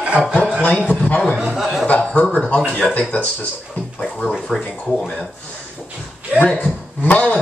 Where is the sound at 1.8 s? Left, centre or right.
Left.